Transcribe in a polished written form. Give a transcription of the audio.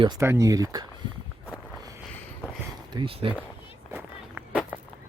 Останній рік. Та й все.